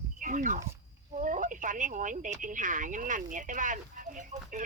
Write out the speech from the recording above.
อืม โอ้ยฝันในหอยได้เป็นหายามนั่นเนี่ยแต่ว่าตัว